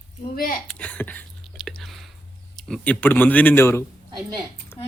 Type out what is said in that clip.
నువ్వే. ఇప్పుడు ముందు తినింది ఎవరు? అమ్మే.